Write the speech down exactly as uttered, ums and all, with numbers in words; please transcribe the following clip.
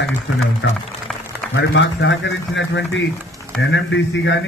కొనసాగిస్తూనే ఉంటాం. మరి మాకు సహకరించినటువంటి ఎన్ఎండిసి గాని.